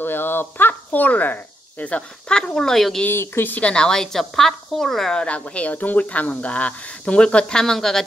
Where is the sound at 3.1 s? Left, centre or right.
Left.